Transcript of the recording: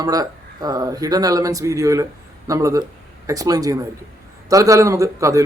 നമ്മുടെ hidden elements വീഡിയോയിൽ നമ്മളത് എക്സ്പ്ലെയിൻ ചെയ്യുന്നതായിരിക്കും. തൽക്കാലം നമുക്ക് കഥയിൽ.